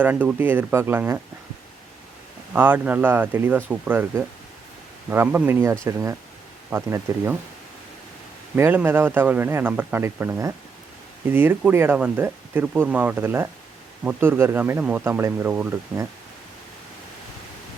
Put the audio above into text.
2 குட்டி எதிர்பார்க்கலாங்க. ஆடு நல்லா தெளிவாக சூப்பராக இருக்குது. ரொம்ப மினி ஆர்ச்சருங்க, பார்த்தீங்கன்னா தெரியும். மேலும் ஏதாவது தகவல் வேணால் என் நம்பர் கான்டாக்ட் பண்ணுங்கள். இது இருக்கக்கூடிய இடம் வந்து திருப்பூர் மாவட்டத்தில் முத்தூருக்கு அருகாமையில் மூத்தாம்பாளையம்ங்கிற ஊரில் இருக்குங்க.